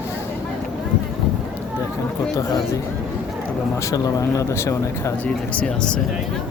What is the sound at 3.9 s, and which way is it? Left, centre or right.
Speech, left.